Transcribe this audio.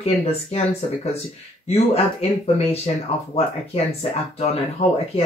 In this Cancer, because you have information of what a Cancer have done and how a